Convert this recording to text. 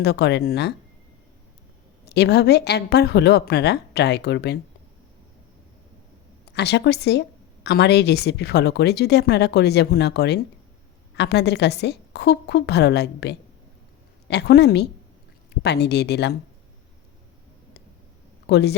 করেন না, এভাবে একবার হলেও আপনারা ট্রাই করবেন। আশা করছি আমার এই রেসিপি ফলো করে যদি আপনারা কলিজা ভুনা করেন, আপনাদের কাছে খুব খুব ভালো লাগবে। এখন আমি পানি দিয়ে দিলাম। কলিজা।